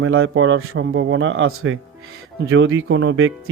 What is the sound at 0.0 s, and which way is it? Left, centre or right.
Speech, right.